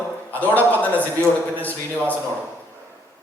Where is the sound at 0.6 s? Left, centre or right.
Left.